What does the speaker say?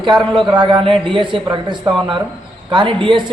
అధికారంలోకి రాగానే డిఎస్సి ప్రకటిస్తామన్నారు. కానీ డిఎస్సి